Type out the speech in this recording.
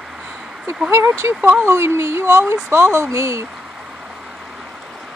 It's like, why aren't you following me? You always follow me.